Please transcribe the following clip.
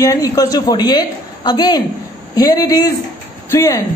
N equals to 48. Again here it is 3n.